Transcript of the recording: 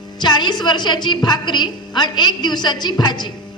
40 वर्षाची भाकरी आणि एक दिवसाची भाजी.